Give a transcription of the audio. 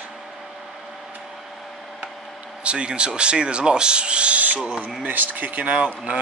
So you can sort of see there's a lot of sort of mist kicking out. No,